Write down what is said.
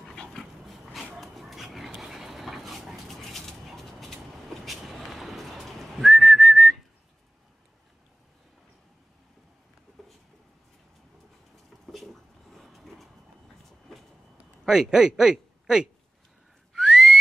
Hey, hey, hey, hey.